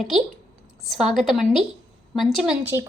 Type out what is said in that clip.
స్వాగతం అండి. మంచి మంచి.